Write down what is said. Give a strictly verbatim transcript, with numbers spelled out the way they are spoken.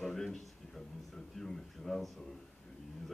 Управленческих, административных, финансовых и.